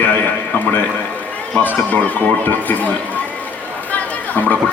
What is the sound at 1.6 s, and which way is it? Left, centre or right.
A man's voice, left.